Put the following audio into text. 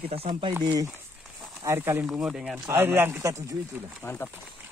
Kita sampai di air Kalimbungo dengan air yang kita tuju itulah. Mantap.